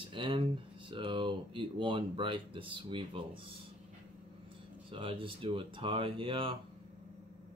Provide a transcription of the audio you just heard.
End so it won't break the swivels. So I just do a tie here.